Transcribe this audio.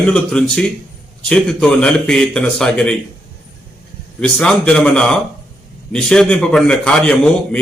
వెన్నులు త్రుంచి చేతితో నలిపి తినసాగిరి. విశ్రాంతి దినమున నిషేధింపబడిన కార్యము మీ.